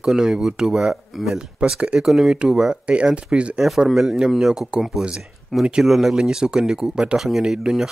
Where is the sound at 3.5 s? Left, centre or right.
Centre.